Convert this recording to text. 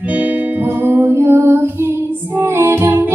고요히 새벽.